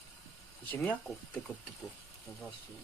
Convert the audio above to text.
Ziemniaków tego typu. Po prostu.